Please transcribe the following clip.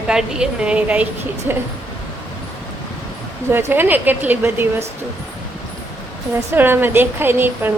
ગાડી અને અહીં રાખી છે. જો છે ને કેટલી બધી વસ્તુ રસોડામાં દેખાય નહીં પણ.